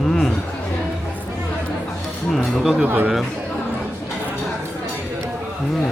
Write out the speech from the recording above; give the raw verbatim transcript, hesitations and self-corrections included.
อืม อืมก็คือเผลอ อืม